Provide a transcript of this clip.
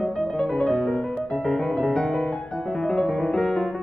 (no speech)